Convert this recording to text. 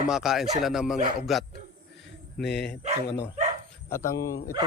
Kumakain sila ng mga ugat ni itong ano. At ang itong